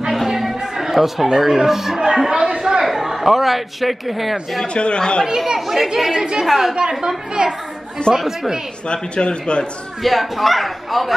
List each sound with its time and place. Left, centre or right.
0.1 s a sound: centre
0.7 s speech: centre
2.0 s chatter: centre
2.8 s a man's voice: centre
4.7 s a man's voice: left
5.2 s speech: centre
6.1 s a woman's voice: right
6.4 s speech: centre
6.7 s a woman's voice: centre
8.8 s a man's voice: left
10.0 s speech: centre